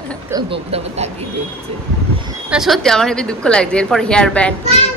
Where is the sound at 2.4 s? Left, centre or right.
Centre.